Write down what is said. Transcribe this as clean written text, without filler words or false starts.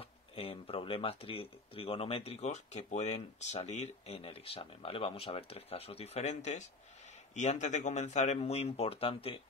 En problemas trigonométricos que pueden salir en el examen, ¿vale? Vamos a ver tres casos diferentes y antes de comenzar es muy importante